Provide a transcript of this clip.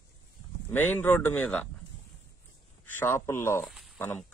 Main road మీద షాపుల్లో మనం.